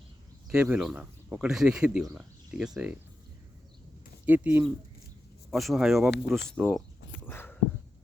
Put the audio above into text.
খেয়ে ফেলো না, পকেটে রেখে দিও না, ঠিক আছে? এতিম, অসহায়, অভাবগ্রস্ত।